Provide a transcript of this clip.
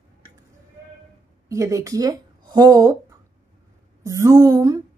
ये देखिए, hope, zoom.